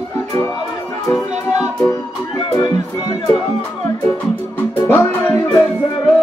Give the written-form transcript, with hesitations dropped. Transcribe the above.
Babylon, you better.